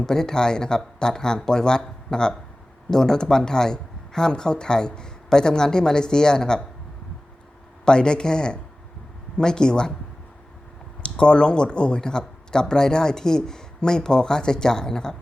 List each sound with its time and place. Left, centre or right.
0.0 s speech: centre
7.9 s a man's voice: left
11.0 s speech: left